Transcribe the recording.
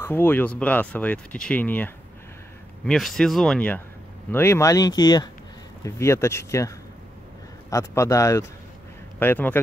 Хвою сбрасывает в течение межсезонья, но и маленькие веточки отпадают. Поэтому,